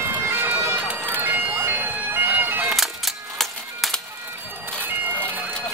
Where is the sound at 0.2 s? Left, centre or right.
Right.